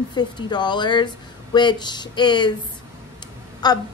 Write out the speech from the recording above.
$50, which is a